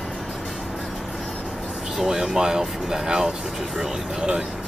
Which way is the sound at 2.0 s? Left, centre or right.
Centre.